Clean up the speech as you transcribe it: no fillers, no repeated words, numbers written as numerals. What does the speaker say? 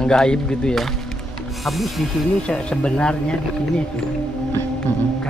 Gaib gitu ya. Habis di sini sebenarnya di sini tuh.